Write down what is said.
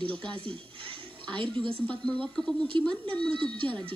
Di lokasi. Air juga sempat meluap ke pemukiman dan menutup jalan.